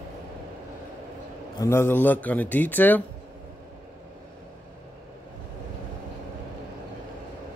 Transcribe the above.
Another look on the detail.